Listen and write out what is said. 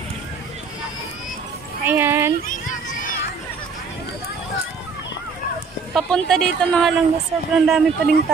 Ayan. Papunta dito mga langga, sobrang dami pa rin tao.